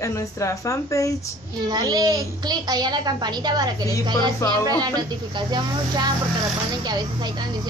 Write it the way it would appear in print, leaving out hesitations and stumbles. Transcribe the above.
A nuestra fanpage. Y darle click ahí a la campanita para que les caiga siempre la notificación, mucha, porque recuerden que a veces hay transmisiones.